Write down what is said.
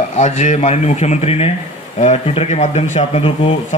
आज माननीय मुख्यमंत्री ने ट्विटर के माध्यम से आप लोगों को।